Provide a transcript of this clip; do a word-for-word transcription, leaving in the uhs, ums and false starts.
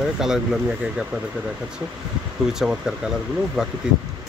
কালারগুলো আমি একে একে আপনাদেরকে দেখাচ্ছি, খুবই চমৎকার কালারগুলো। বাকি।